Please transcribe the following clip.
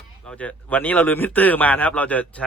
เราจะวันนี้เราลืมมิเตอร์มานะครับ เราจะใช้